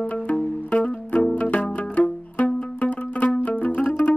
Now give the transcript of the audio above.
(no speech)